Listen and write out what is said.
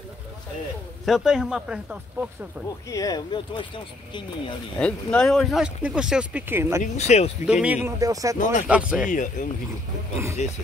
É. Seu Antônio, vamos apresentar os porcos, seu Antônio? Porque é, o meu hoje tem uns pequenininhos ali. É, hoje nós negociamos os pequenos. Negociamos os pequenininhos. Domingo não deu certo, não, hoje dá certo. Dia, eu não vi pra dizer,